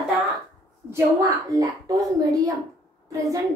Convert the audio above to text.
आता जेव्हा lactose medium present.